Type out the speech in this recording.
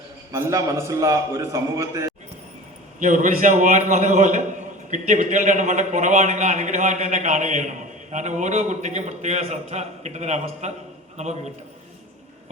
നല്ല മനസ്സുള്ള ഒരു സമൂഹത്തെ. ഇല്ലേ, ഉർവശി ഉപകാരം പറഞ്ഞതുപോലെ കിട്ടിയ കുട്ടികളുടെ എണ്ണം വളരെ കുറവാണെങ്കിൽ അനുഗ്രഹമായിട്ട് തന്നെ കാണുകയാണ് നമ്മൾ. കാരണം ഓരോ കുട്ടിക്കും പ്രത്യേക ശ്രദ്ധ കിട്ടുന്നൊരവസ്ഥ നമുക്ക് കിട്ടും.